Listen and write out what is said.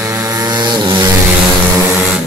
(no speech)